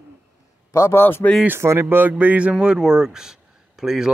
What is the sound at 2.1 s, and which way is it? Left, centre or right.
Speech, right.